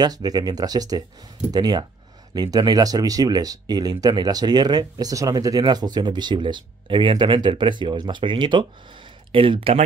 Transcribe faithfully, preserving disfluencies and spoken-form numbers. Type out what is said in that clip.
De que mientras este tenía linterna y láser visibles y linterna y láser I R, este solamente tiene las funciones visibles. Evidentemente el precio es más pequeñito, el tamaño